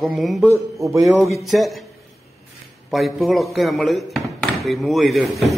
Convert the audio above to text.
അപ്പൊ മുമ്പ് ഉപയോഗിച്ച പൈപ്പുകളൊക്കെ നമ്മൾ റിമൂവ് ചെയ്തെടുത്തു.